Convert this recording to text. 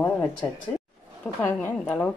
வச்சாச்சு. இப்போ பாருங்கள், இந்த அளவுக்கு.